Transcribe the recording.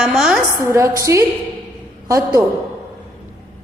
સુરક્ષિત હતો.